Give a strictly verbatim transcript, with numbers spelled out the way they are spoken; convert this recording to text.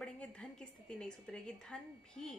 बढ़ेंगे, धन की स्थिति नहीं सुधरेगी, धन भी।